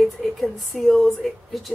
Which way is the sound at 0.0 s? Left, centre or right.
Centre.